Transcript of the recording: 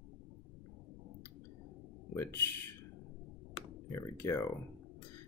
Which, here we go.